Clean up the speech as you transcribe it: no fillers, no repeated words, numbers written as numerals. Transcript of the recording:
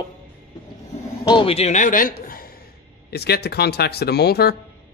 All we do now then is get the contacts of the motor.